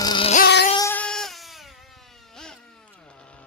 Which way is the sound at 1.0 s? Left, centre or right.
Centre.